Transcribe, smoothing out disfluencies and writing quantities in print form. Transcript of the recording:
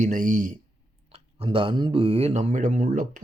அந்த அன்பு நம்மிடமுள்ள.